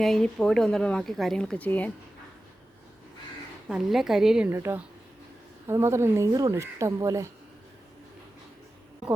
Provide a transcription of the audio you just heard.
ഞാൻ ഇനി പോയിട്ട് വന്നിട്ട് ബാക്കി കാര്യങ്ങളൊക്കെ ചെയ്യാൻ. നല്ല കരിയിലുണ്ട് കേട്ടോ. അതുമാത്രമല്ല നീറുണ്ട് ഇഷ്ടം പോലെ.